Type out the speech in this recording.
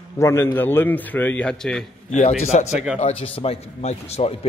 Running the loom through, you had to make that bigger. I just to make it slightly bigger.